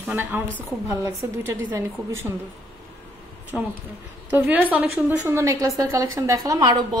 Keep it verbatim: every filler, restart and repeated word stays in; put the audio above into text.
মানে আমার কাছে খুব ভালো লাগছে, দুইটা ডিজাইনই খুবই সুন্দর, চমৎকার। তো ভিউয়ার্স, অনেক সুন্দর সুন্দর নেকলেসের কালেকশন দেখালাম। আরো।